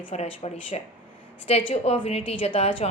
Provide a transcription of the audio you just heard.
ફરજ પડી છે. Statue of unity જતા.